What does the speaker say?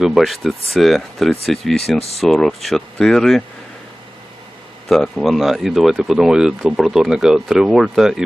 Ви бачите, це 3844. Так, вона. І давайте подамо від лабораторника 3 вольта і